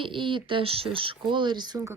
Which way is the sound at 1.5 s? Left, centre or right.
Right.